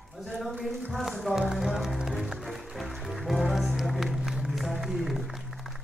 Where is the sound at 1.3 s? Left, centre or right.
Centre.